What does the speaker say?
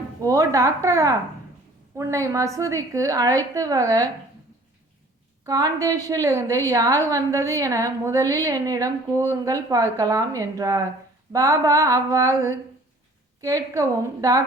ஓ டாக்டரா? உன்னை மசூதிக்கு அழைத்து வர கான்தேஷிலிருந்து யார் வந்தது என முதலில் என்னிடம் கூறுங்கள் பார்க்கலாம் என்றார். பாபா அவ்வாறு கேட்கவும்.